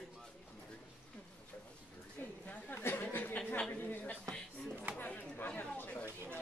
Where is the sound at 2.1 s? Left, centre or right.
Left.